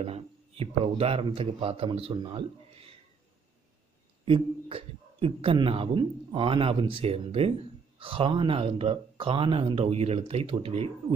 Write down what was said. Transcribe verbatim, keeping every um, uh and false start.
இப்போ உதாரணத்துக்கு பார்த்தோம்னு சொன்னால் இக் இக்கண்ணாவும் ஆனாவும் சேர்ந்து ஹானா என்ற கானா என்ற உயிரெழுத்தை தோற்றுவி.